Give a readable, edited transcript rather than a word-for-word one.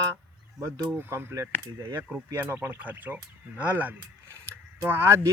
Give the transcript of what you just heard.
બધું કમ્પ્લીટ થઈ જાય, 1 રૂપિયાનો પણ ખર્ચો ન લાગે. તો આ.